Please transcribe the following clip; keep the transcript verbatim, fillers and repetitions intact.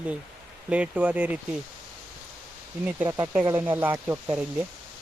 ಇಲ್ಲಿ ಪ್ಲೇಟು, ಅದೇ ರೀತಿ ಇನ್ನಿತರ ತಟ್ಟೆಗಳನ್ನೆಲ್ಲ ಹಾಕಿ ಹೋಗ್ತಾರೆ ಇಲ್ಲಿ.